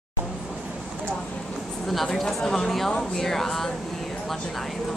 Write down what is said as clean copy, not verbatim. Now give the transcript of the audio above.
This is another testimonial. We are on the London Eye at the